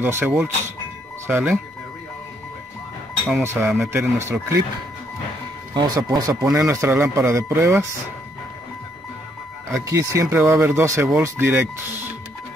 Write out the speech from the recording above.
12 volts, ¿sale? Vamos a meter en nuestro clip. Vamos a poner nuestra lámpara de pruebas. Aquí siempre va a haber 12 volts directos.